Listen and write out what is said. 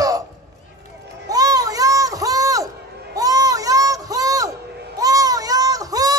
오영훈! 오영훈! 오영훈!